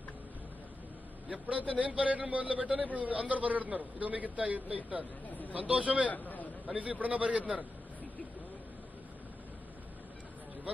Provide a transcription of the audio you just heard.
ఎప్పుడైతే నేను పర్యటన మొదలు పెట్టానో ఇప్పుడు అందరూ పరిగెడుతున్నారు, ఇదిగో మీకు ఇత్తా ఇత్తా ఇత్తా అని. సంతోషమే, కనీసం ఇప్పుడన్నా పరిగెత్తున్నారు.